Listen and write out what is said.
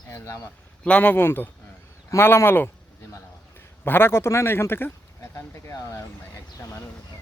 লামা। লামা পর্যন্ত। মালামালও? জি, মালামাল। ভাড়া কত নেন এখান থেকে? এখান থেকে একটা মানুষ।